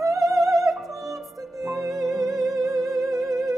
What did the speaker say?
Sonst.